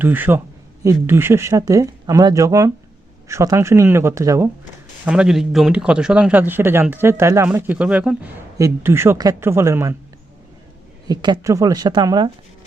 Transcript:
200, এই 200-র সাথে আমরা যখন শতাংশ নির্ণয় করতে যাব, আমরা যদি জমিটি কত শতাংশ আছে সেটা জানতে চাই, তাহলে আমরা কী করবো এখন এই 200 ক্ষেত্রফলের মান, এই ক্ষেত্রফলের সাথে আমরা